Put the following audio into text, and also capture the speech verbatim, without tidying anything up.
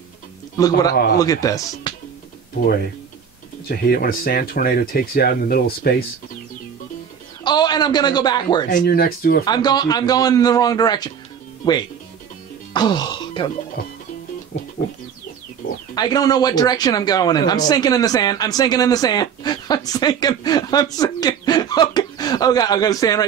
Look what I, Ah. look at this. Boy, don't you hate it when a sand tornado takes you out in the middle of space? Oh, and I'm gonna go backwards. And you're next to a I'm going. I'm going in the wrong direction. Wait. Oh, God. I don't know what direction I'm going in. I'm sinking in the sand. I'm sinking in the sand. I'm sinking. I'm sinking. Oh God. Oh God. I'm gonna stand right.